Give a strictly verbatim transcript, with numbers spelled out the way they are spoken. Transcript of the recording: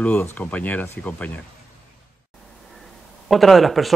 Saludos, compañeras y compañeros. Otra de las personas.